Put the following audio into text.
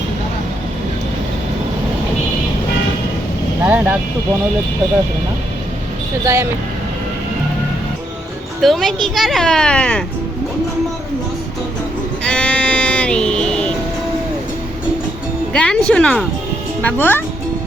না, ডাক তো গণ হলে দরকার ছিল না। তো যাই আমি। তুমি কি করো? আরে গান শোনো বাবু।